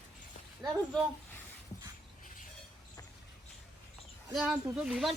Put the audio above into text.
લે રમતો. અરે આ તું તો બીમાર.